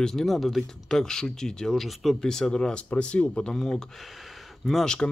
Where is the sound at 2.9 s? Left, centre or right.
Left.